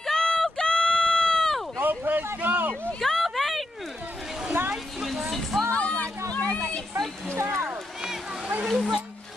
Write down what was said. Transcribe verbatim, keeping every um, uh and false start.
Go, go! Go, Paige, go! Go, Peyton! Nice. Oh my God, that's like a first down.